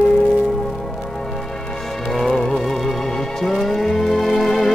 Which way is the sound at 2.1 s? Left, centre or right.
Centre.